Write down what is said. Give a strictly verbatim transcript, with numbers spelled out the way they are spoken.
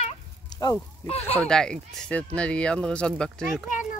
Oh, Luc is gewoon daar. Ik zit naar die andere zandbak te zoeken.